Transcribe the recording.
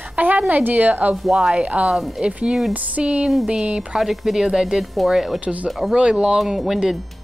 I had an idea of why. If you'd seen the project video that I did for it, which was a really long-winded